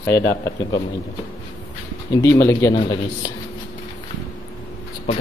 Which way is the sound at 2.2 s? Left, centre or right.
Centre.